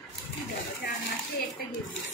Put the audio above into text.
কি বলো, 4 মাসে একটা গিফট।